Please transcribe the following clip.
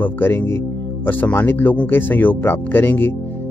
करेंगे और सम्मानित लोगों के सहयोग प्राप्त करेंगे।